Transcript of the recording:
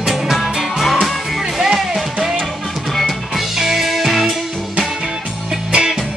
Pretty baby.